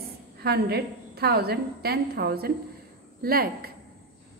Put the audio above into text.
100, 1000, 10,000, lakh.